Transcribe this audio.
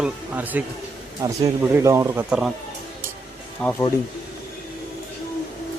RC RC ಬಿಡ್ರಿ ಇಲ್ಲ ನೋಡ್ರಿ, ಖತರ್ನಾಕ್ ಆಫ್ ರೋಡಿಂಗ್.